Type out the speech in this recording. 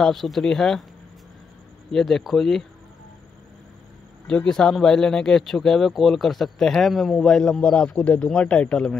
साफ सुथरी है। ये देखो जी, जो किसान भाई लेने के इच्छुक है वे कॉल कर सकते हैं। मैं मोबाइल नंबर आपको दे दूंगा टाइटल में।